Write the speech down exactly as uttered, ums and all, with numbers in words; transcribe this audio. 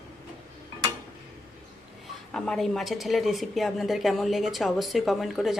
আমার এই মাছের ঝালের রেসিপি আপনাদের কেমন লেগেছে অবশ্যই কমেন্ট করে।